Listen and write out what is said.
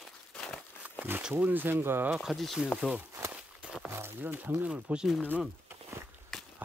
좋은 생각 가지시면서 이런 장면을 보시면은.